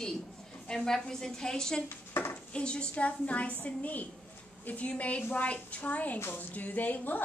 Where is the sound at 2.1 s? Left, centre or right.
Left.